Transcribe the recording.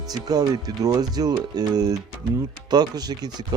Цікавий підрозділ, ну, також як і цікавий.